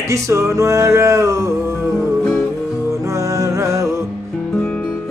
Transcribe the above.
Gye sɛ ɔno ara o, ɔno ara o.